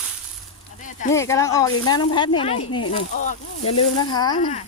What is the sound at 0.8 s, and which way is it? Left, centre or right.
Speech, left.